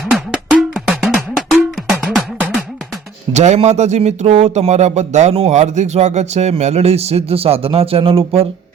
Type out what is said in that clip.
જય માતાજી મિત્રો, તમારા બધાનું હાર્દિક સ્વાગત છે મેલડી સિદ્ધ સાધના ચેનલ ઉપર.